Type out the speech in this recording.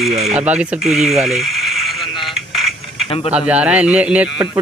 और बाकी सब 2 GB वाले। अब जा रहे हैं नेक पट।